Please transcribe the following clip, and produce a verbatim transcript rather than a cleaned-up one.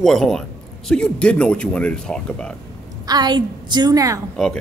Wait, hold on. So you did know what you wanted to talk about. I do now. Okay.